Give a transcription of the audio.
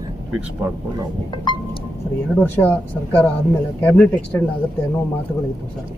Fix ಮಾಡ್ಕೊಂಡು ನಾವು ಹೋಗ್ಬೇಕು. ಸರ್, 2 ವರ್ಷ ಸರ್ಕಾರ ಆದಮೇಲೆ ಕ್ಯಾಬಿನೆಟ್ ಎಕ್ಸ್ಟೆಂಡ್ ಆಗುತ್ತೆ ಅನ್ನೋ ಮಾತುಗಳಿತ್ತು ಸರ್.